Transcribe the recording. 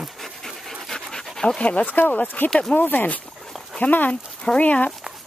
Okay, let's go. Let's keep it moving. Come on, hurry up.